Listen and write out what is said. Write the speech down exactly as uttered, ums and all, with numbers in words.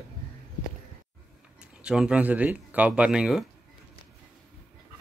చూడండి ఫ్రెండ్స్, ఇది cap burning.